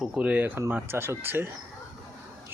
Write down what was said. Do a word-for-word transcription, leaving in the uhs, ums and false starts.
পুকুরে এখন মাছ চাষ হচ্ছে।